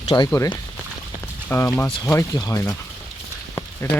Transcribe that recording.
Try করে মাছ হয় কি হয় না। এটা।